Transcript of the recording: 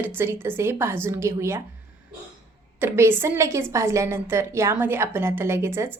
चरचरीत असे हे भाजून घेऊया. तर बेसन लगेच भाजल्यानंतर यामध्ये आपण आता लगेचच